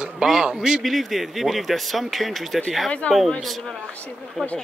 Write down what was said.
Bombs. We believe that some countries that they have bombs.